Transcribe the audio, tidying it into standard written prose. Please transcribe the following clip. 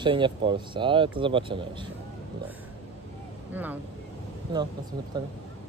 Nie w Polsce, ale to zobaczymy jeszcze. No. No. No, następne pytanie.